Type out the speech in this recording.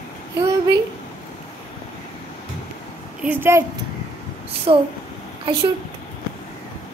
He will be his death. So I should.